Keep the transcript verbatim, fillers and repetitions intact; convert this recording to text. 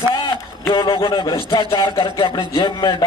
जो लोगों ने भ्रष्टाचार करके अपनी जेब में।